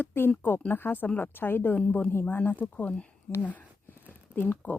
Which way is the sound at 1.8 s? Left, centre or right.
Centre.